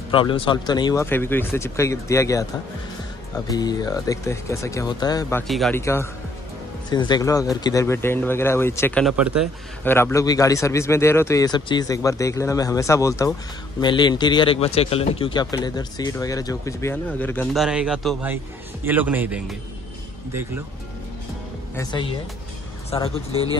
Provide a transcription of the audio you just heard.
Problem solve तो नहीं हुआ, फेविक्विक से चिपका दिया गया था। अभी देखते हैं कैसा क्या होता है। बाकी गाड़ी का सीन्स देख लो, अगर किधर भी डेंट वगैरह वही चेक करना पड़ता है। अगर आप लोग भी गाड़ी सर्विस में दे रहे हो तो ये सब चीज़ एक बार देख लेना, मैं हमेशा बोलता हूँ। मेनली इंटीरियर एक बार चेक कर लेना, क्योंकि आपका लेदर सीट वगैरह जो कुछ भी है ना, अगर गंदा रहेगा तो भाई ये लोग नहीं देंगे। देख लो ऐसा ही है, सारा कुछ ले लिया।